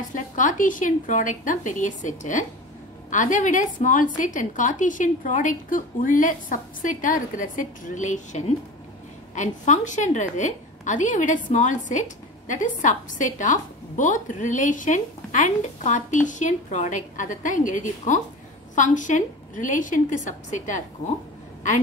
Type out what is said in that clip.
Cartesian product தான் பெரிய set. அதை விட small set and Cartesian ப்ராடக்ட்க்கு உள்ள சப்செட்டா இருக்கிற set relation. And ஃபங்க்ஷன்றது அதையும் விட small set, that is subset of both relation and Cartesian product. அதைத்தான் இங்க எழுதியிருக்கோம். ஃபங்க்ஷன் ரிலேஷனுக்கு சப்செட்டா இருக்கும்.